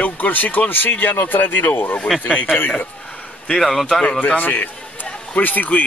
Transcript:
Si consigliano tra di loro questi, hai capito? Tira, lontano, lontano. Sì. Questi qui.